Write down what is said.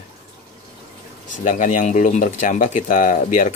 Sedangkan yang belum berkecambah kita biarkan.